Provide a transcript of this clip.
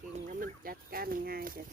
เก่งแล้วมันจัดการง่ายจ้ะ